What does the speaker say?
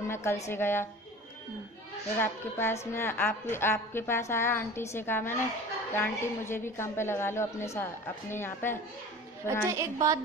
मैं कल से गया। फिर आपके पास में आपके पास आया, आंटी से कहा मैंने कि आंटी मुझे भी काम पे लगा लो अपने साथ अपने यहाँ पे। अच्छा, एक बात।